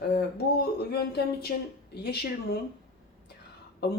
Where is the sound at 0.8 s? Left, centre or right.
Left.